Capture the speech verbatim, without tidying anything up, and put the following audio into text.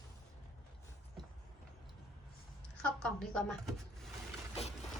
เข้ากล่องดีกว่ามา